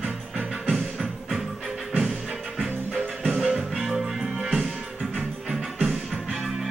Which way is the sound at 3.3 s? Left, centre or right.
Centre.